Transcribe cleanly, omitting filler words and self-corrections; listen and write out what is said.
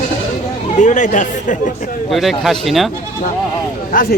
দুইটাই খাসি না? খাসি।